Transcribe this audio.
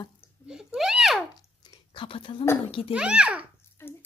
Kapatalım da gidelim.